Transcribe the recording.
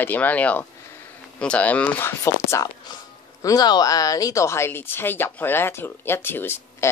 係點啦？呢度咁就咁複雜。咁就呢度係列車入去咧，一條一條。